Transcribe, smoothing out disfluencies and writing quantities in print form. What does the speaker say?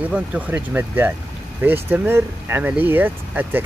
أيضا تخرج مدات، فيستمر عملية التكاثر.